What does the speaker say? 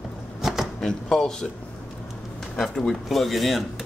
and pulse it after we plug it in.